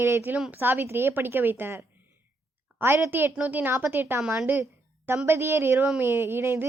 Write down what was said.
நிலையத்திலும் சாவித்திரியை படிக்க வைத்தனர். 1848ஆம் ஆண்டு தம்பதியர் இருவரும் இணைந்து.